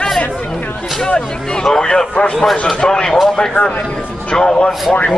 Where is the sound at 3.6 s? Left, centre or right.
Left.